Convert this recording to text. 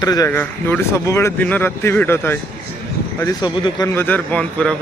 ଜାଗା ଯୋଉଠି ସବୁବେଳେ ଦିନ ରାତି ଭିଡ଼ ଥାଏ, ଆଜି ସବୁ ଦୋକାନ ବଜାର ବନ୍ଦ ପୁରା।